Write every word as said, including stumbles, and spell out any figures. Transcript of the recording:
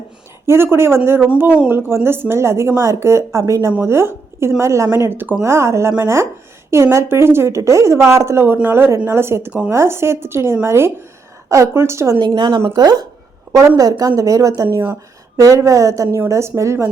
இது கூட வந்து ரொம்ப உங்களுக்கு வந்து ஸ்மெல் அதிகமாக இருக்குது அப்படின்னும் போது இது மாதிரி லெமன் எடுத்துக்கோங்க. அரை லெமனை இது மாதிரி பிழிஞ்சு விட்டுட்டு இது வாரத்தில் ஒரு நாளோ ரெண்டு நாளோ சேர்த்துக்கோங்க. சேர்த்துட்டு இது மாதிரி குளிச்சுட்டு வந்திங்கன்னா நமக்கு உடம்புல இருக்க அந்த வேர்வை தண்ணியோ வேர்வை தண்ணியோட ஸ்மெல் வந்து.